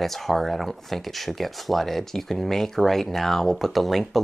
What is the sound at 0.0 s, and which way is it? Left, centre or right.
Speech, centre.